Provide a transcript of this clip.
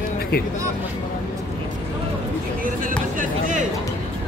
Kita nyo mas marami.